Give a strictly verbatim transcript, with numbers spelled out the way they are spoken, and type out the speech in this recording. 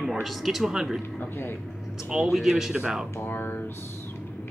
More. Just get to a hundred. Okay. That's all we give a shit about. Bars.